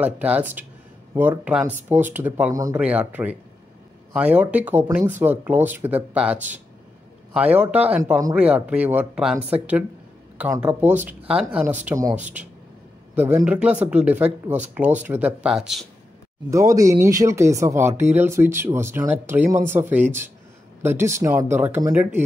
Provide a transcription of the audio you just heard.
Attached were transposed to the pulmonary artery. Aortic openings were closed with a patch. Aorta and pulmonary artery were transected, counterposed and anastomosed. The ventricular septal defect was closed with a patch. Though the initial case of arterial switch was done at 3 months of age, that is not the recommended